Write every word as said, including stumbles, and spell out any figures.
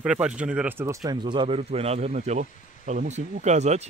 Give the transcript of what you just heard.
Prepáč, Johnny, teraz ťa dostanem zo záberu, tvoje nádherné telo, ale musím ukázať.